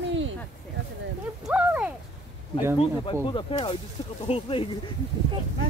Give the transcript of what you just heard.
You pull it. Daming apple. I pulled a pear out. I just took out the whole thing.